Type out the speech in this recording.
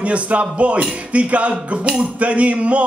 С тобой, ты как будто не мой.